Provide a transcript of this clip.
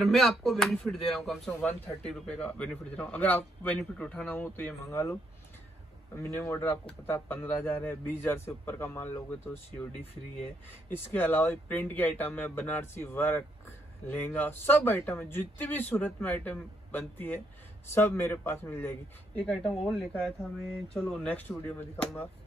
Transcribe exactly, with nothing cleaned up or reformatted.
मैं आपको बेनिफिट दे रहा हूँ, कम से कम वन थर्टी रुपये का बेनिफिट दे रहा हूँ। अगर आप बेनिफिट उठाना हो तो ये मंगा लो। मिनिमम ऑर्डर आपको पता है पंद्रह हजार है, बीस हजार से ऊपर का माल लोगे तो सी O D free है। इसके अलावा प्रिंट की आइटम है, बनारसी वर्क, लहंगा, सब आइटम है। जितनी भी सूरत में आइटम बनती है सब मेरे पास मिल जाएगी। एक आइटम और लेकर आया था मैं, चलो नेक्स्ट वीडियो में दिखाऊंगा।